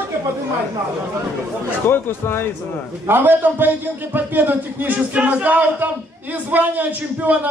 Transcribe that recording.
Стойку становиться надо. А в этом поединке победу техническим нокаутом и звание чемпиона.